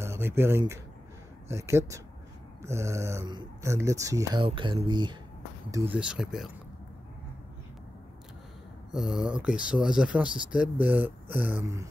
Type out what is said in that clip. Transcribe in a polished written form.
Repairing kit, and let's see how can we do this repair. Okay, so as a first step,